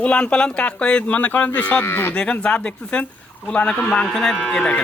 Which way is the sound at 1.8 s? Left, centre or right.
Left.